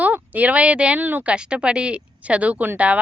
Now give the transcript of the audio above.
25 ఏళ్ళు నువ్వు కష్టపడి చదువుకుంటావా?